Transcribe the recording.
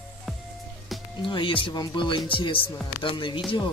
Ну а если вам было интересно данное видео,